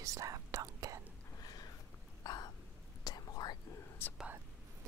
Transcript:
Used to have Dunkin', Tim Hortons, but